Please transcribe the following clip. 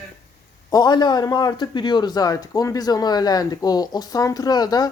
O alarmı artık biliyoruz artık. Biz onu öğrendik. O santralda.